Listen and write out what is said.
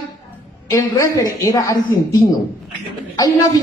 El referee era argentino. Hay una